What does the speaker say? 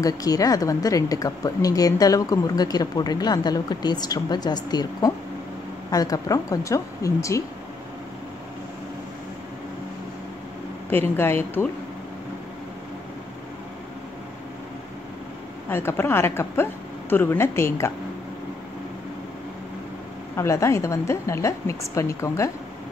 முருங்கைக்கீரை அது வந்து 2 கப்பு. நீங்கள் எந்த அளவுக்கு முருங்கைக்கீரை போடுறீங்களோ அந்த அளவுக்கு டேஸ்ட் ரொம்ப ஜாஸ்தி இருக்கும். அதுக்கப்புறம் கொஞ்சம் இஞ்சி, பெருங்காயத்தூள், அதுக்கப்புறம் அரை கப்பு துருவின தேங்காய். அவ்வளோதான். இதை வந்து நல்லா மிக்ஸ் பண்ணிக்கோங்க.